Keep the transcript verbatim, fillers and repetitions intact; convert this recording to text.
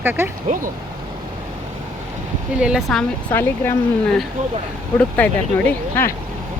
ಕಾಕ. ಹೋಗು. ಇಲ್ಲೆಲ್ಲ ಸಾಮಿ ಸಾಲಿಗ್ರಾಮ್ ಹುಡುಕ್ತಾ ಇದ್ದಾರೆ ನೋಡಿ. ಹಾಂ.